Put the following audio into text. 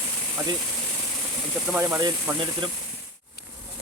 അതിശക്തമായ മഴയിൽ മണ്ണിടിച്ചിലും.